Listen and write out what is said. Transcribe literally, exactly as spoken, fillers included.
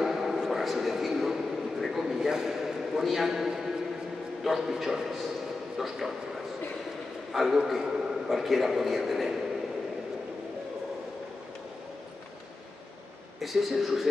Por así decirlo, entre comillas, ponían dos pichones, dos tórtolas, algo que cualquiera podía tener. Ese es el suceso.